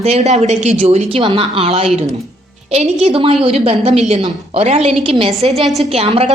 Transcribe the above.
അവിടേക്ക് ജോലിക്ക് വന്ന ആളായിരുന്നു. എനിക്കിതുമായി ഒരു ബന്ധമില്ലെന്നും ഒരാൾ എനിക്ക് മെസ്സേജ് അയച്ച് ക്യാമറകൾ